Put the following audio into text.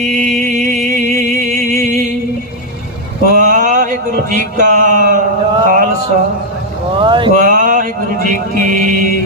वाहिगुरू जी का खालसा, वाहिगुरू जी की।